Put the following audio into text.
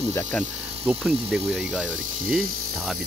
약간 높은 지대고요. 여기가 이렇게 다.